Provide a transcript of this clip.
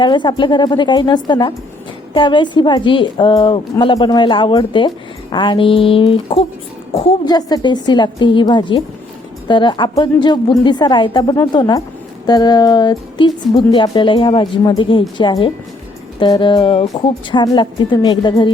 ज्यावेळेस आपल्या घरामध्ये काही नसतं ना, त्यावेळेस ही भाजी मला बनवायला आवडते आणि खूप खूप जास्त टेस्टी लागते ही भाजी. तर आपण जो बुंदीचा रायता बनवतो ना, तर तीच बुंदी आपल्याला ह्या भाजीमध्ये घ्यायची आहे. तर खूप छान लागते, तुम्ही एकदा घरी.